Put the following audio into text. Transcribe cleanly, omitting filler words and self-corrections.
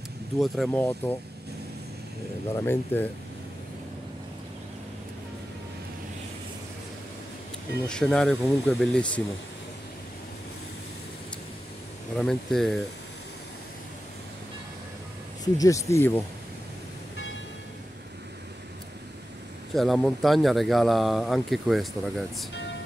Due o tre moto, veramente uno scenario comunque bellissimo, veramente suggestivo. Cioè la montagna regala anche questo, ragazzi.